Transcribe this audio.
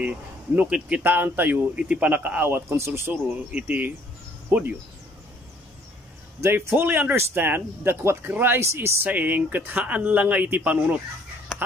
No kitkitaan tayo iti panakaawat ken sursuro iti Hudyo. They fully understand that what Christ is saying ket haan lang nga iti panunot.